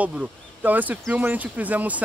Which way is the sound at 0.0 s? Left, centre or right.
Right.